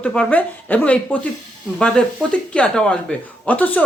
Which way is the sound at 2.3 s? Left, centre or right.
Left.